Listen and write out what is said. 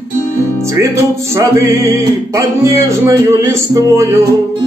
Цветут сады под нежною листвою.